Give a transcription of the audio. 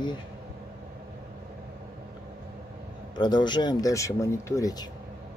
И продолжаем дальше мониторить.